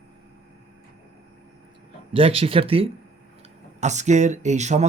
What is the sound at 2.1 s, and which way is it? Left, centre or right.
Speech, right.